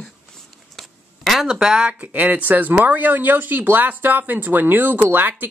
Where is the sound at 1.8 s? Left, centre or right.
Right.